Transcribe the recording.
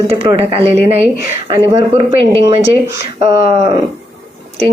ते प्रोडक्ट आलेले नाही आणि भरपूर पेंडिंग म्हणजे.